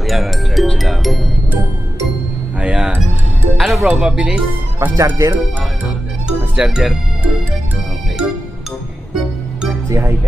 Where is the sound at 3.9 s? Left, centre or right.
Centre.